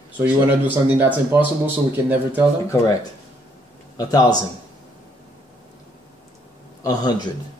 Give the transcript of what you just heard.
So you want to do something that's impossible so we can never tell them? Correct. 1,000. 100.